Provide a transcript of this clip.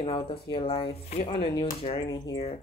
Out of your life. You're on a new journey here.